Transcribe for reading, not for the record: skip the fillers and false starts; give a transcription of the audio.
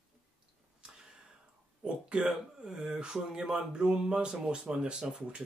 Och sjunger man Blomman så måste man nästan fortsätta.